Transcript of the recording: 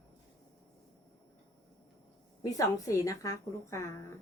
มีสองสีนะคะ คุณลูกค้า